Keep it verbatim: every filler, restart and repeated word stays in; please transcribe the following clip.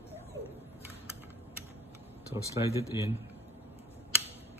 So slide it in.